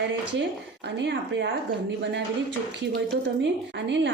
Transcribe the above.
રહે છે. અને આપણે આ ઘરની બનાવેલી ચોખ્ખી હોય તો તમે આને.